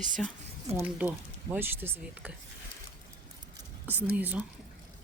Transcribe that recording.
Он до, бачите, звідки? Знизу.